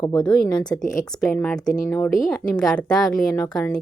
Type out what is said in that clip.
ಇನ್ನೊಂದು ಸತಿ ಎಕ್ಸ್ಪ್ಲೈನ್ ಮಾಡ್ತೀನಿ ನೋಡಿ, ನಿಮ್ಗೆ ಅರ್ಥ ಆಗಲಿ ಅನ್ನೋ ಕಾರಣಕ್ಕೆ.